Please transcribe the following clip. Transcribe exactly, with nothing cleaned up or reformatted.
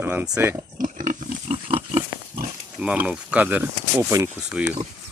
Сорванці. Мама в кадр опаньку свою.